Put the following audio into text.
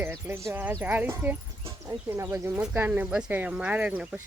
એટલે જો આ જાળી છે, અહીંથી બાજુ મકાન ને બસ અહીંયા માર્ગ ને પછી.